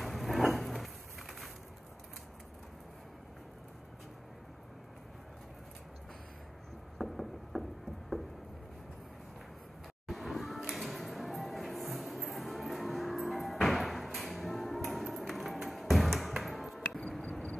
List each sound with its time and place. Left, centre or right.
0.0 s a sound: centre
7.0 s mechanisms: centre
10.0 s music: centre
17.2 s vehicle: left